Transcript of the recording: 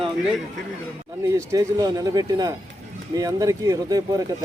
ఉంది. నన్ను ఈ స్టేజ్లో నిలబెట్టిన మీ అందరికీ హృదయపూర్వక.